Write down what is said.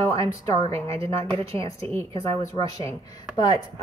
I'm starving. I did not get a chance to eat because I was rushing. But